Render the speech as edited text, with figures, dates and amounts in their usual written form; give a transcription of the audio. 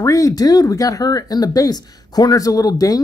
Dude, we got her in the base. Corner's a little dinged.